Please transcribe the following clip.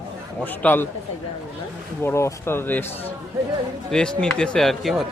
অস্টাল, বড় অস্টাল রেস্ট নিতেছে আর কি। হয়তো।